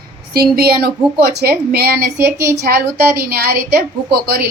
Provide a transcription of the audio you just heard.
સિંગબિયાનો ભૂકો છે. મેં આને શેકી, છાલ ઉતારીને આ રીતે ભૂકો કરી.